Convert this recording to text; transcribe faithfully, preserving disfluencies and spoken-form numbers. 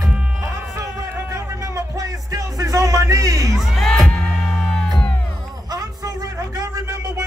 I'm so red hook, I remember playing Skelsies on my knees. I'm so red hook, I remember when.